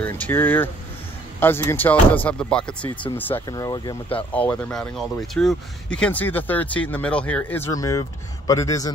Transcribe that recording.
Interior. As you can tell, it does have the bucket seats in the second row, again with that all-weather matting all the way through. You can see the third seat in the middle here is removed, but it is in